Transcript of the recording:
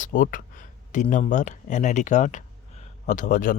Passport. 3 নম্বর NID card অথবা জন্ম।